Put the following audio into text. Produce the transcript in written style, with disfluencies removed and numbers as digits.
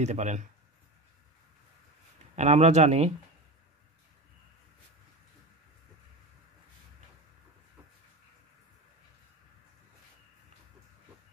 দিতে পারেন। আর আমরা জানি।